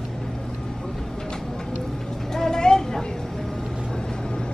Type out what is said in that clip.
لا ارجع.